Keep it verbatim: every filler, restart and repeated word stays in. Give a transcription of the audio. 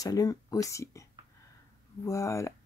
S'allume aussi. Voilà.